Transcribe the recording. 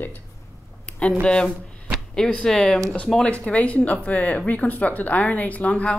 And it was a small excavation of a reconstructed Iron Age longhouse.